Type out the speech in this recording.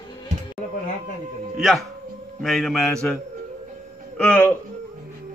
Ja, mijn mensen.